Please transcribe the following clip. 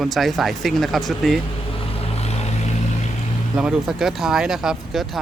นใจสายซิ่งนะครับชุดนี้ เรามาดูสเกิร์ตท้ายนะครับสเกิร์ตท้าย